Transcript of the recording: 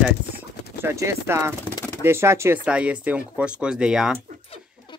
Uitați. Și acesta, deși acesta este un cocoș scos de ea.